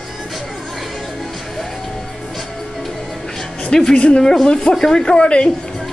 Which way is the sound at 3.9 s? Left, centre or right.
Left.